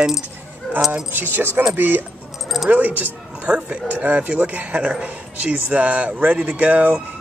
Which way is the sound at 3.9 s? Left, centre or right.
Right.